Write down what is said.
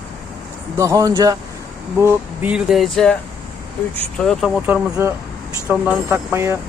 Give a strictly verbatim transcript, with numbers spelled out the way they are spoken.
Daha önce bu bir D C üç Toyota motorumuzu pistonlarını takmayı